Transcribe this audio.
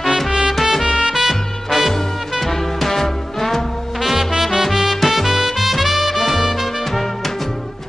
(no speech)